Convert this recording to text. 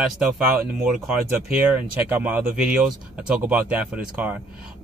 That stuff out in the MotorCards up here and check out my other videos. I talk about that for this car.